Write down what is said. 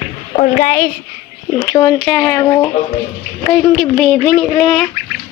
और गाइस जो से हैं वो कल इनके बेबी निकले हैं।